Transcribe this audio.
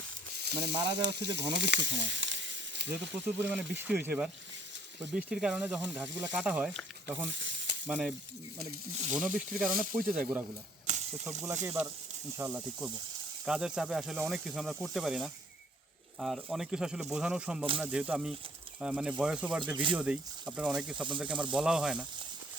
মানে মারা যায় হচ্ছে যে ঘন বৃষ্টির সময়, যেহেতু প্রচুর পরিমাণে বৃষ্টি হয়েছে এবার, ওই বৃষ্টির কারণে যখন ঘাসগুলো কাটা হয় তখন মানে মানে ঘন বৃষ্টির কারণে পচে যায় গোড়াগুলো। তো সবগুলাকে এবার ইনশাআল্লাহ ঠিক করবো। কাজের চাপে আসলে অনেক কিছু আমরা করতে পারি না, আর অনেক কিছু আসলে বোঝানো সম্ভব না, যেহেতু আমি মানে ভয়েস ওভার দিয়ে ভিডিও দিই, আপনারা অনেক কিছু আপনাদেরকে আমার বলাও হয় না।